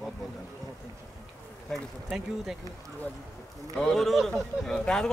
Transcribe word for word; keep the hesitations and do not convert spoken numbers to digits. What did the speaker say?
बहुत बहुत धन्यवाद। Thank you sir. Thank you thank you बुआ जी। और और।